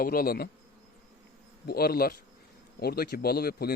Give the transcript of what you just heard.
Yavru alanı. Bu arılar oradaki balı ve poleni